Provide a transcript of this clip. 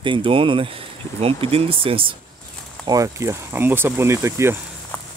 Tem dono, né? E vamos pedindo licença. Olha aqui, ó, a moça bonita aqui, ó.